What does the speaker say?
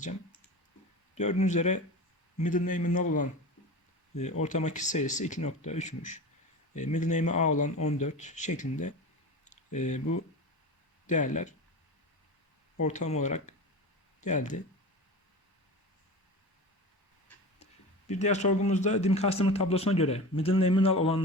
Gördüğünüz üzere middle name'i null olan ortalama kişi sayısı 2.3'müş. Middle name'i A olan 14 şeklinde bu değerler ortalama olarak geldi. Bir diğer sorgumuzda dim customer tablosuna göre middle name'i null olan.